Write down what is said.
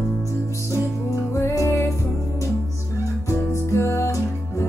Them slip away from us when things go.